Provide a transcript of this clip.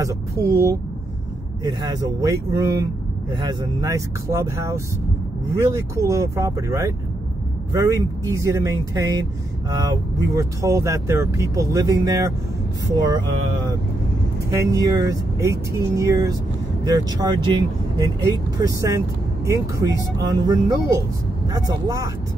A pool, it has a weight room, it has a nice clubhouse. Really cool little property, right? Very easy to maintain. We were told that there are people living there for 10 years, 18 years. They're charging an 8% increase on renewals. That's a lot.